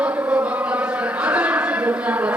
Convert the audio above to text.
বাংলাদেশের আধা ইঞ্চি জমি আমরা।